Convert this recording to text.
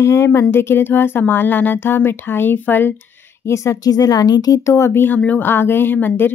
हैं मंदिर के लिए थोड़ा सामान लाना था, मिठाई, फल, ये सब चीज़ें लानी थी। तो अभी हम लोग आ गए हैं मंदिर।